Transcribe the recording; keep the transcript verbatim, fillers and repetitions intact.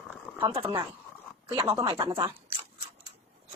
พร้อมจัดจำหน่าย คืออยากลองตัวใหม่จัดนะจ๊ะ